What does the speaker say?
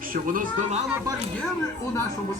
Що воно здолало бар'єри у нашому.